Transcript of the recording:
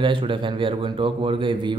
Guys, today we are going to talk about the Vivo.